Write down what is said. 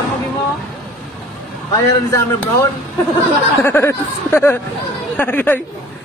Kaya rin sa Summer Brown.